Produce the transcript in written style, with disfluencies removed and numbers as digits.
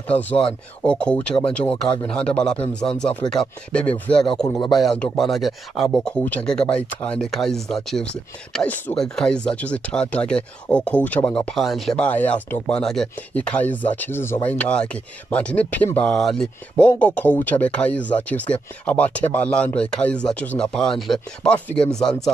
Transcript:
Zwane, oocoach abanjengoGavin Hunt abalapha eMzantsi Afrika bebevuya kakhulu ngoba bayazi into yokubana ke abo coach angeke bayichane iKaizer Chiefs. Xa isuka iKaizer Chiefs ithatha ke oocoach abangaphandle, bayayazi into yokubana ke iKaizer Chiefs izoba ingxaki. Mandiniphe imbali, bonke oocoach beKaizer Chiefs ke abathe balandwa yiKaizer Chiefs ngaphandle bafike eMzantsi.